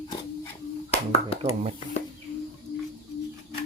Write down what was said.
นี่ไป 2 เม็ด